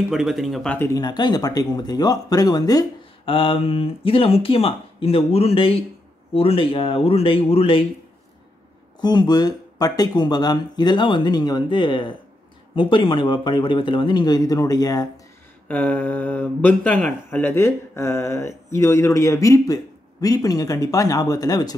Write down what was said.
வடிவத்தை நீங்கள் பார்த்துக்கிட்டீங்கன்னாக்கா இந்த பட்டை கூம்பு தெரியும். பிறகு வந்து இதில் முக்கியமாக இந்த உருண்டை, உருளை, கூம்பு, பட்டை கூம்பகம் இதெல்லாம் வந்து நீங்கள் வந்து முப்பரிமாண வடிவத்தில் வந்து நீங்கள் இதனுடைய பெந்தாங்கன் அல்லது இதனுடைய விரிப்பு நீங்கள் கண்டிப்பாக ஞாபகத்தில் வச்சு.